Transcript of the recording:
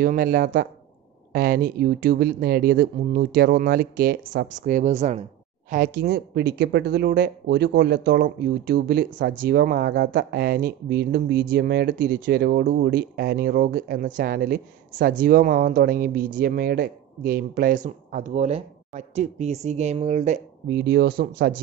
സജീവമല്ലാത്ത Annie യൂട്യൂബിൽ നേടിയത് 364K സബ്സ്ക്രൈബേഴ്സാണ്. Hacking പിടിക്കപ്പെട്ടതിലൂടെ ഒരു കൊല്ലത്തോളം യൂട്യൂബിൽ സജീവമാകാത്ത ആനി വീണ്ടും BGMIയുടെ തിരിച്ചുവരവോടുകൂടി ആനി റോഗ് എന്ന ചാനൽ സജീവമാവാൻ തുടങ്ങി. BGMIയുടെ ഗെയിം പ്ലേസും അതുപോലെ മറ്റ് PC ഗെയിമുകളുടെ വീഡിയോസും.